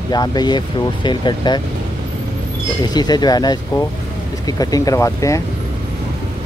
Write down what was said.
यहाँ पे ये फ्रूट सेल करता है, तो इसी से जो है ना इसको इसकी कटिंग करवाते हैं।